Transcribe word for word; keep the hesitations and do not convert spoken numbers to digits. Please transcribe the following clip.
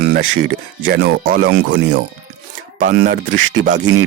সন্ন্যাসীর যেন অলঙ্ঘনীয়। পান্নার দৃষ্টি বাঘিনীর।